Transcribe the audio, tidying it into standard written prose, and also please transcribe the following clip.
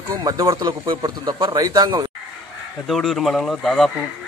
మధ్యవర్తులకు ఉపయోగపడుతుంది తప్ప రైతాంగం. పెద్దవడుగూరు మండలంలో దాదాపు